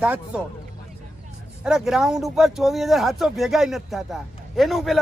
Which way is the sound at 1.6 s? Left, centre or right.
Centre.